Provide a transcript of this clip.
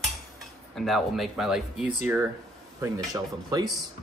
And that will make my life easier putting the shelf in place.